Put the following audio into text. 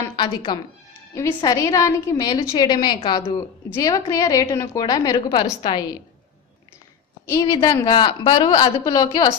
అధికం. ఇవి శరీరానికి మేలు చేయడమే కాదు, జీవక్రియ రేటును కూడా మెరుగుపరుస్తాయి. ఈ విధంగా బరువు అదుపులోకి వస్తుంది.